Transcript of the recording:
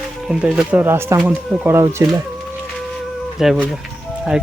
কিন্তু এটা তো রাস্তার মধ্যে তো করা উচিত নয়, যাই বলবে। আর।